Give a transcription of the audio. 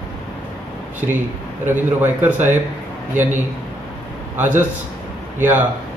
श्री रवींद्र वायकर साहेब यांनी आजच या.